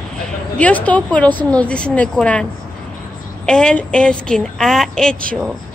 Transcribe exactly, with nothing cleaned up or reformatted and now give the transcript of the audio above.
Dios Todopoderoso nos dice en el Corán: Él es quien ha hecho.